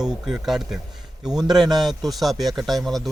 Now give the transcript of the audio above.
काढतात. ते उंदरं आहे ना, तो साप एका टायमाला दोन.